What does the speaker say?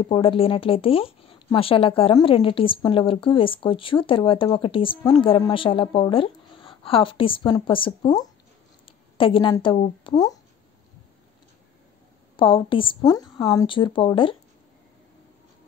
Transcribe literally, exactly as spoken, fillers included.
Powder లేనట్లయితే మసాలా కారం రెండు టీ స్పూన్ల వరకు వేసుకోవచ్చు. తర్వాత ఒక tea spoon garam masala powder, half tea spoon పసుపు, తగినంత ఉప్పు, పావు tea spoon ఆమ్చూర్ powder.